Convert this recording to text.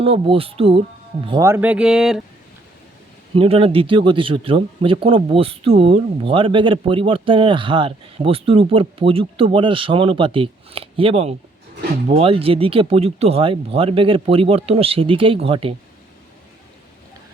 কোনো বস্তুর ভরবেগের, নিউটনের দ্বিতীয় গতিসূত্র বলছে কোনো বস্তুর ভরবেগের পরিবর্তনের হার বস্তুর উপর প্রযুক্ত বলের সমানুপাতিক এবং বল যেদিকে প্রযুক্ত হয় ভরবেগের পরিবর্তনও সেদিকেই ঘটে।